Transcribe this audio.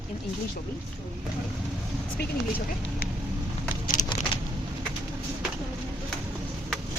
In English only. So speak in English, okay?